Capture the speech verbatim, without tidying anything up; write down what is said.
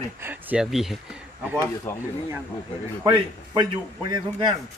เสียบี เอาบ่ อยู่สองมือ ไปไปอยู่ไปยังทำงาน